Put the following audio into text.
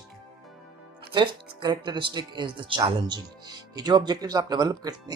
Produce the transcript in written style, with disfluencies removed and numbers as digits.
Fifth characteristic is the challenging, कि जो objectives आप डेवलप करते।